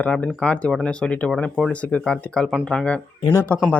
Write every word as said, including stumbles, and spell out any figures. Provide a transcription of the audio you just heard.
அப்படின்னு கார்த்தி உடனே சொல்லிட்டு உடனே போலீஸுக்கு கார்த்தி கால் பண்ணுறாங்க. இன்னொரு பக்கம்.